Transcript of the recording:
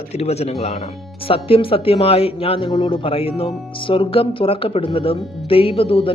തിരുവചനങ്ങളാണ്. സത്യം സത്യമായി ഞാൻ നിങ്ങളോട് പറയുന്നു, സ്വർഗം തുറക്കപ്പെടുന്നതും ദൈവദൂതൻ.